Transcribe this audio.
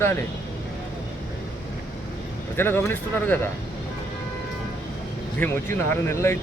ప్రజలు గమనిస్తున్నారు కదా. మేము వచ్చిన 6 నెలలు.